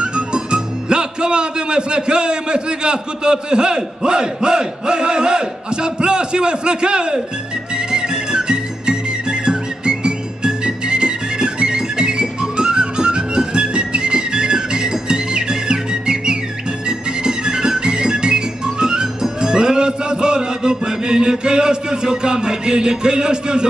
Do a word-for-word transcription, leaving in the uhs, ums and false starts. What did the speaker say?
La comandă, măi flăcăi, măi strigați cu toții, hei, hei, hei, hei, hei, hei, așa-mi place, măi flăcăi! Păi lăsați hora după mine, că eu știu juca mai bine, că eu știu juca.